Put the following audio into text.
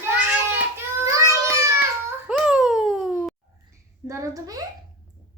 ধরো তুমি।